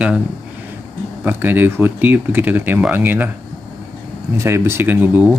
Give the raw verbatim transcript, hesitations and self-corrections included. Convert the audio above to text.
Pakai W forty, lepas tu kita akan tembak angin lah. Ni saya bersihkan dulu.